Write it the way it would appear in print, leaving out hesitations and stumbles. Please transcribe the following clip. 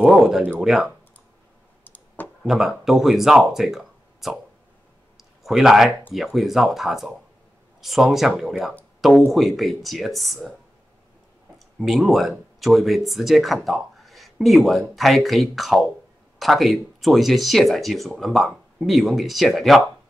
有的流量，那么都会绕这个走，回来也会绕它走，双向流量都会被劫持，明文就会被直接看到，密文它也可以它可以做一些卸载技术，能把密文给卸载掉。